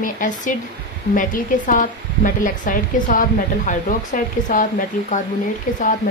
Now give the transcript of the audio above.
में acid metal के साथ, मेटल ऑक्साइड के साथ, मेटल हाइड्रोक्साइड के साथ, मेटल कार्बोनेट के साथ,